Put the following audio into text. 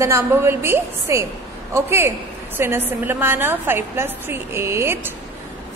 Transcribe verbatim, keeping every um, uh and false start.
The number will be same. Okay. So in a similar manner, five plus three, eight.